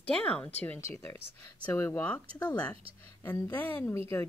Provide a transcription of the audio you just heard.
Down 2 2/3. So we walk to the left, and then we go